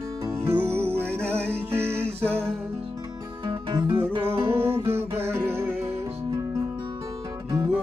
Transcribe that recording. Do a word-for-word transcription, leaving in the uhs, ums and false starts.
You and I, Jesus, you are all that matters. You.